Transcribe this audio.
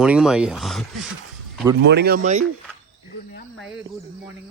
Morning Ammayi. Good morning Ammayi. Ammayi, good morning.